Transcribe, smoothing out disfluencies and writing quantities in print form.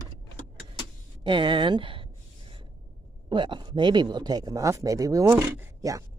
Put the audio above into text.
And, well, maybe we'll take them off. Maybe we won't. Yeah.